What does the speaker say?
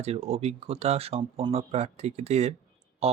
অভিজ্ঞতা সম্পন্ন প্রার্থীদের।